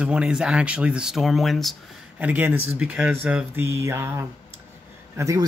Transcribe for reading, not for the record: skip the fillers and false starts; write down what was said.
One is actually the Stormwinds. And again, this is because of the, I think it was